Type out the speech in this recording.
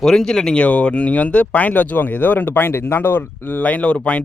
ஒரு இன்ச்சில் நீங்கள் வந்து பாயிண்டில் வச்சுக்கோங்க. ஏதோ ரெண்டு பாயிண்ட், இந்தாண்ட ஒரு லைனில் ஒரு பாயிண்ட்.